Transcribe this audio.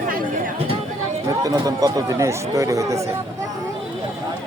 নিত্য নতুন কত জিনিস তৈরি হইতেছে।